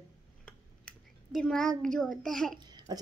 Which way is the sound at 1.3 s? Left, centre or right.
Centre.